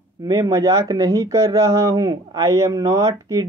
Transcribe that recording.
मैं मजाक नहीं कर रहा हूँ। I am not kidding.